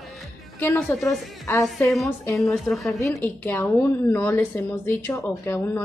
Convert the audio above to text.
que nosotros hacemos en nuestro jardín y que aún no les hemos dicho o que aún no.